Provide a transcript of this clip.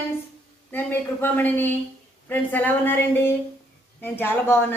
Friends, నేను మీ కృపామణిని. Friends ఎలా ఉన్నారండి? నేను చాలా బాగున్నాను.